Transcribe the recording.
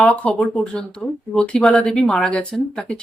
পাওয়া খবর পর্যন্ত রথিবালা দেবী মারা গেছেন, তাকে।